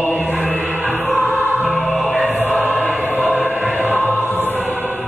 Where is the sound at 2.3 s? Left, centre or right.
Right.